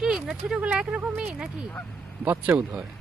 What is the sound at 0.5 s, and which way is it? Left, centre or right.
Speech, centre.